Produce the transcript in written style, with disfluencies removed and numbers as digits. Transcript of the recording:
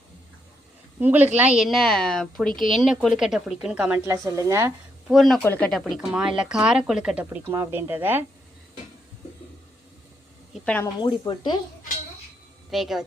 உங்களுக்கெல்லாம் என்ன பிடிக்கும், என்ன கொழுக்கட்டை பிடிக்கும்னு கமெண்ட்டில் சொல்லுங்கள். பூரண கொழுக்கட்டை பிடிக்குமா இல்லை கார கொழுக்கட்டை பிடிக்குமா அப்படின்றத. இப்போ நம்ம மூடி போட்டு வேக வச்சு.